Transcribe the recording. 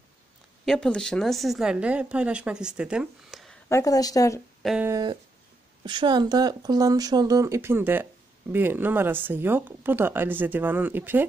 Yapılışını sizlerle paylaşmak istedim. Arkadaşlar şu anda kullanmış olduğum ipin de bir numarası yok. Bu da Alize Diva'nın ipi.